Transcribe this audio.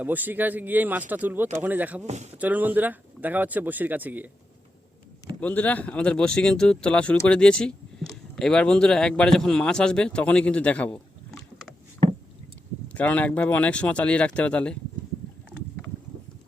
বড়শির কাছে গিয়েই মাছটা তুলবো, তখনই দেখাবো। চলুন বন্ধুরা, দেখা হচ্ছে বড়শির কাছে গিয়ে। বন্ধুরা, আমাদের বড়শি কিন্তু তোলা শুরু করে দিয়েছি। এবার বন্ধুরা একবারে যখন মাছ আসবে তখনই কিন্তু দেখাবো, কারণ একভাবে অনেক সময় চালিয়ে রাখতে হবে তাহলে।